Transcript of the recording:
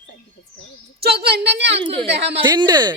চোখ বান্ধা নিয়ে আঙ্গুল দেখা আমার। তিনটে।